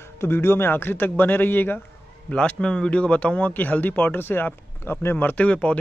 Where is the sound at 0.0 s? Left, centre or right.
Centre.